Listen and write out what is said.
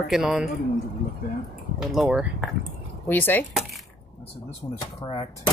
Working on the lower. What do you say? I said this one is cracked.